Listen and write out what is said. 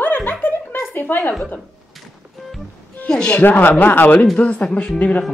کار نکردیم که من استعفای ما بتم. چی رقم؟ من اولین دوست است که من شنیدم این رقم.